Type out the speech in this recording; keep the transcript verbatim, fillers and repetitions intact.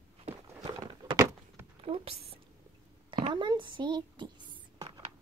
Oops. Come and see this.